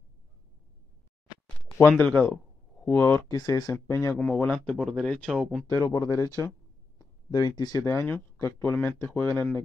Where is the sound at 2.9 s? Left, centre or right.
Left.